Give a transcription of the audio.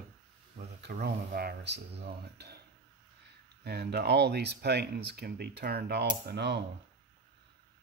With the coronaviruses on it. And all these paintings can be turned off and on.